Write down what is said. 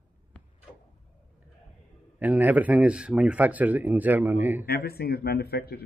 And everything is manufactured in Germany. Everything is manufactured.